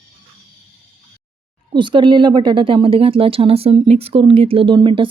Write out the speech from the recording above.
कुस्करलेला बटाटा त्यामध्ये घातला, छान असं मिक्स करून घेतलं. 2 मिनिटासाठी.